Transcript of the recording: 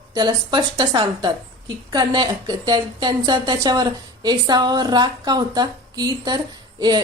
त्याला स्पष्ट सांगतात की त्यांचा त्याच्यावर, एसावावर राग का होता की तर.